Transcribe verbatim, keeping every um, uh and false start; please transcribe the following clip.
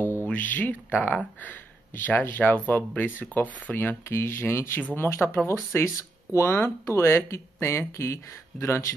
Hoje, tá? Já já eu vou abrir esse cofrinho aqui, gente, e vou mostrar pra vocês quanto é que tem aqui durante.